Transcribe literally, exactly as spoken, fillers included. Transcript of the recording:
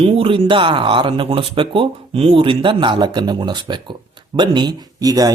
ಮೂರಿಂದ ಆರನ್ನು ಗುಣಿಸ್ಬೇಕು, ಮೂರಿಂದ ನಾಲ್ಕನ್ನು ಗುಣಿಸ್ಬೇಕು. ಬನ್ನಿ ಈಗ.